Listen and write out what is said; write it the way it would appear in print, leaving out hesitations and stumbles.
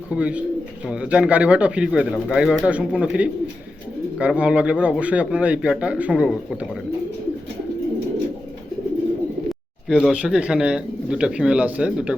খুবই যান, গাড়ি ভাড়াটা ফ্রি করে দিলাম, গাড়ি ভাড়াটা সম্পূর্ণ ফ্রি। কারো ভালো লাগলে পরে অবশ্যই আপনারা এই পেয়ারটা সংগ্রহ করতে পারেন। প্রিয় দর্শক, এখানে দুটো ফিমেল আছে, দুটো।